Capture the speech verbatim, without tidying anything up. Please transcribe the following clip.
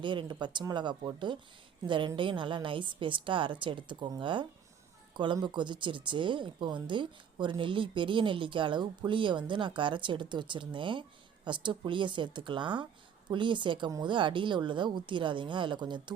ரெண்டு பச்சை மிளகா போட்டு இந்த ரெண்டையும் நல்லா நைஸ் பேஸ்ட்டாக அரைச்சி எடுத்துக்கோங்க. குழம்பு கொதிச்சிருச்சு. இப்போ வந்து ஒரு நெல்லி பெரிய நெல்லிக்காய் அளவு புளியை வந்து நான் கரைச்சி எடுத்து வச்சுருந்தேன். ஃபஸ்ட்டு புளியை சேர்த்துக்கலாம். புளியை சேர்க்கும் போது அடியில் உள்ளதை ஊற்றிடாதீங்க, அதில் கொஞ்சம்.